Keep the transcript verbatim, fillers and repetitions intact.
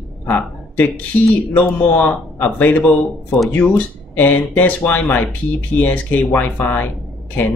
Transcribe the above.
Uh, the key no more available for use, and that's why my P P S K Wi-Fi cannot.